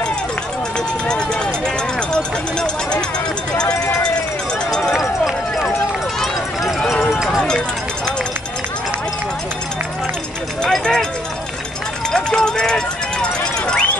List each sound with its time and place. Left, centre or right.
0.7 s run: centre
2.0 s speech: centre
4.6 s run: centre
4.9 s run: centre
10.7 s speech: centre
12.1 s run: centre